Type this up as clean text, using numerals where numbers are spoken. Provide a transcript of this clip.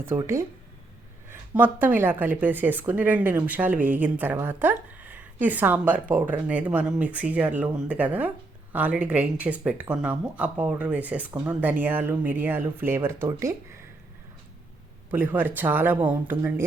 తోటి మొత్తం ఇలా కలిపేసేసుకుని 2 నిమిషాలు వేగిన తర్వాత ఈ సాంబార్ పౌడర్ అనేది మనం మిక్సీ జార్లో ఉంది కదా, ఆల్రెడీ గ్రైండ్ చేసి పెట్టుకున్నాము, ఆ పౌడర్ వేసేసుకుందాం. ధనియాలు మిరియాలు ఫ్లేవర్ తోటి పులిహోర చాలా బాగుంటుందండి.